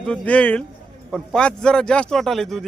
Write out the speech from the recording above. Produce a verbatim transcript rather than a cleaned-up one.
दूध देईल, पण पाच जरा जास्त वाटाले दूध.